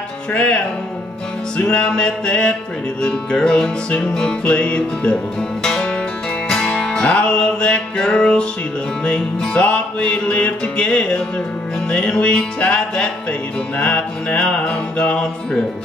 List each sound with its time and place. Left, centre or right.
0.3 s music: left
1.6 s music: centre